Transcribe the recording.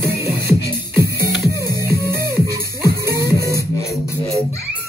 (no speech)